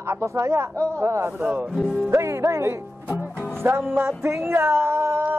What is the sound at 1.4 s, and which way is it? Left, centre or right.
Music, right.